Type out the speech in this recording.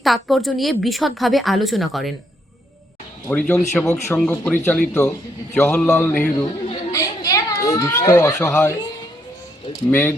তাৎপর্য নিয়ে বিশদভাবে আলোচনা করেন। হরিজন সেবক সংঘ পরিচালিত জওহরলাল নেহেরু দুস্থ অসহায় মেয়ে।